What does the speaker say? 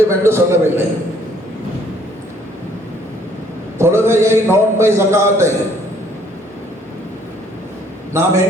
என்று சொல்லவில்லை. தொழுகையை, நோன்பை, ஜகாத்தை நாம்.